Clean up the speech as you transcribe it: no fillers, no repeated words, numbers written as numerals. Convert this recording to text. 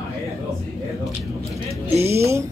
Y...